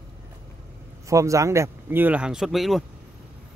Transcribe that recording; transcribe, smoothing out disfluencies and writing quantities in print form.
Form dáng đẹp như là hàng xuất Mỹ luôn.